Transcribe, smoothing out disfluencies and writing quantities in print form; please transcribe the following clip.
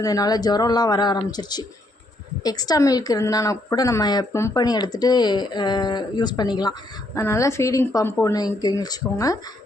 இருந்ததுனால ஜுரம்லாம் வர ஆரம்பிச்சிருச்சு. எக்ஸ்ட்ரா மில்க் இருந்ததுனா கூட நம்ம பம்ப் பண்ணி எடுத்துகிட்டு யூஸ் பண்ணிக்கலாம். அதனால் ஃபீடிங் பம்ப் ஒன்று வாங்கி வச்சுக்கோங்க.